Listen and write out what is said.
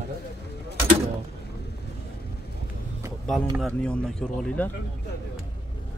Bor. Xo'p, ballonlarni yonidan ko'rib olinglar.